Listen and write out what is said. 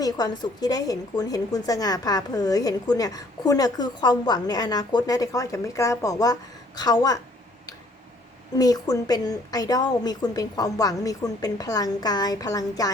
มีความสุขที่ได้เห็นคุณ เห็นคุณสง่าผ่าเผย เห็นคุณเนี่ย คุณน่ะคือความหวังในอนาคตนะ แต่เขาอาจจะไม่กล้าบอกว่าเขาอะ มีคุณเป็นไอดอล มีคุณเป็นความหวัง มีคุณเป็นพลังกาย พลังใจ